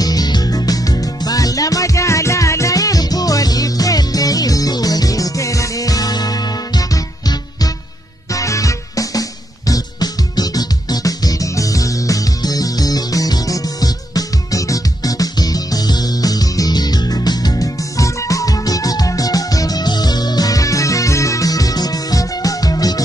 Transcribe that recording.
Baallama jaalala hirbuu waliif kenne, hirbuu waliif kenne.